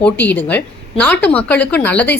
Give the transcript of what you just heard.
போட்டியிடுங்கள். நாட்டு மக்களுக்கு நல்லதை.